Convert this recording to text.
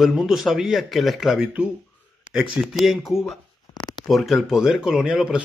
El mundo sabía que la esclavitud existía en Cuba porque el poder colonial opresor.